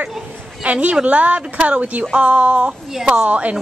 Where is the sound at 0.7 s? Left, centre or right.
Right.